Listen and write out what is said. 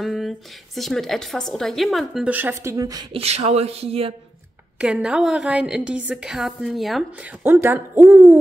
sich mit etwas oder jemandem beschäftigen. Ich schaue hier genauer rein in diese Karten, ja. Und dann,